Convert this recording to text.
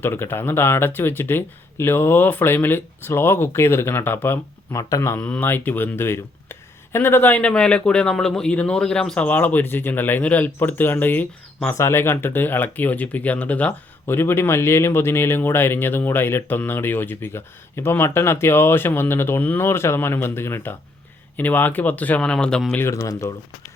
കൊടുക്കട്ടെ. എന്നിട്ട് അടച്ച് വെച്ചിട്ട് ലോ ഫ്ലെയിമിൽ സ്ലോ കുക്ക് ചെയ്തെടുക്കണം കേട്ടോ. അപ്പം മട്ടൻ നന്നായിട്ട് വെന്ത് വരും. എന്നിട്ടത് അതിന്റെ മേലെ കൂടെ നമ്മൾ 200 ഗ്രാം സവാള പൊരിച്ച് വെച്ചിട്ടുണ്ടല്ലോ, അതിനൊരു അല്പം എടുത്ത് കണ്ട് ഈ മസാലയൊക്കെ ഇട്ടിട്ട് ഇളക്കി യോജിപ്പിക്കുക. എന്നിട്ട് ഇതാ ഒരു പിടി മല്ലിയിലും പുതിനയിലും കൂടെ അരിഞ്ഞതും കൂടെ അതിലിട്ടൊന്നും കൂടി യോജിപ്പിക്കുക. ഇപ്പം മട്ടൻ അത്യാവശ്യം വെന്തിട്ട് 90% വെന്തിക്കണ് കേട്ടോ. ഇനി ബാക്കി 10% നമ്മൾ ദമ്മിൽ കിടന്ന് വെന്തോളും.